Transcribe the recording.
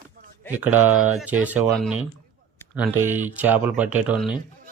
ఇక్కడ చేసేవాడిని, అంటే ఈ చేపలు పట్టేటోడిని.